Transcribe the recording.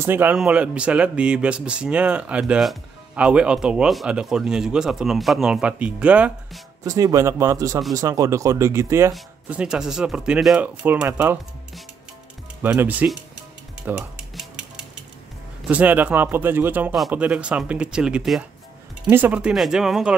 Terus nih kalian mau lihat, bisa lihat di base besinya ada AW Auto World, ada kodenya juga 164043. Terus nih banyak banget tulisan-tulisan kode-kode gitu ya. Terus nih chassisnya seperti ini, dia full metal, bahannya besi. Tuh. Terus nih ada knalpotnya juga, cuma knalpotnya dia ke samping kecil gitu ya. Ini seperti ini aja memang kalau.